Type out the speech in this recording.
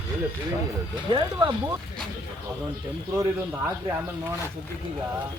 ಎರಡು ಮೂರು ಅದೊಂದು ಟೆಂಪ್ರರಿ ಇದೊಂದು ಹಾಕ್ರಿ, ಆಮೇಲೆ ನೋಡೋಣ ಸದ್ಯಕ್ಕೀಗ.